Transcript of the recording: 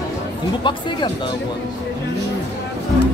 공부 빡세게 한다고 하는.